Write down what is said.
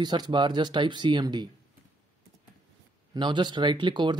Search bar, just type CMD. Now just right click over